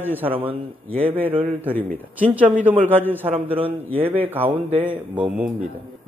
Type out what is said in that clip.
가진 사람은 예배를 드립니다. 진짜 믿음을 가진 사람들은 예배 가운데 머뭅니다.